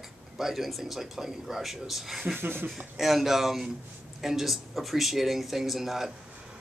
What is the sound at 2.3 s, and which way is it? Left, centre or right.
Speech, right.